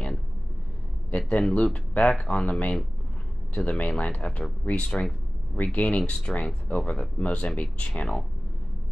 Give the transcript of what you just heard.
It then looped back to the mainland after regaining strength over the Mozambique Channel.